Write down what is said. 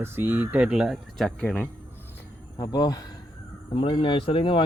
സ്വീറ്റായിട്ടുള്ള ചക്കയാണ്. അപ്പോൾ നമ്മൾ നഴ്സറിയിൽ നിന്ന്.